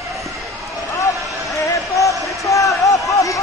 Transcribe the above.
Up, up, up, up.